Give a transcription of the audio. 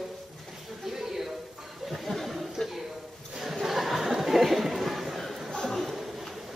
You, you. You.